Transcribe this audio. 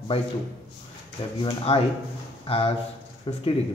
by 2. They have given I as 50 degree.